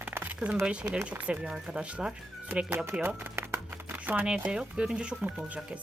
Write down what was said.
Kızım böyle şeyleri çok seviyor arkadaşlar. Sürekli yapıyor. Şu an evde yok. Görünce çok mutlu olacak kesin.